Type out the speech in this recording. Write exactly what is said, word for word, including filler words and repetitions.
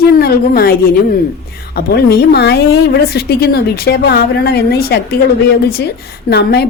നൽകും ആര്യനും. അപ്പോൾ നീ മായയെ ഇവിടെ സൃഷ്ടിക്കുന്നു. വിക്ഷേപ, ആവരണം എന്നീ ശക്തികൾ ഉപയോഗിച്ച് നമ്മെ.